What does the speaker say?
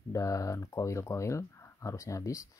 dan koil-koil harusnya habis.